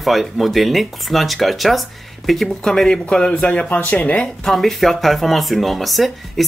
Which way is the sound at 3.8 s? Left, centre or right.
Left.